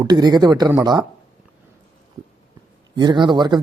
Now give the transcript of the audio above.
ఉట్టికి రేకైతే పెట్టారనమాట. ఈ రకంగా వర్క్.